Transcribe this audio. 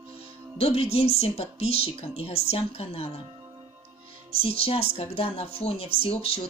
Добрый день всем подписчикам и гостям канала. Сейчас, когда на фоне всеобщего